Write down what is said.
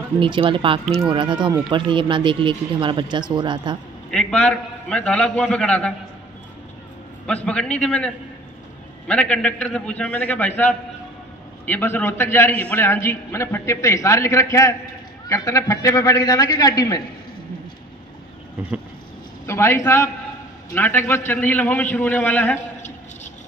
नीचे वाले पार्क में ही हो रहा था, तो हम ऊपर से ही अपना देख लिए क्योंकि हमारा बच्चा सो रहा था। एक बार मैं धौला कुआं पे खड़ा था, बस पकड़नी थी मैंने कंडक्टर से पूछा, मैंने कहा भाई साहब ये बस रोहतक जा रही है? बोले हाँ जी। मैंने फट्टे पे हिसार लिख रखा है, करते ना फट्टे पे बैठ के जाना क्या गाड़ी में? तो भाई साहब नाटक बस चंद ही लम्हों में शुरू होने वाला है।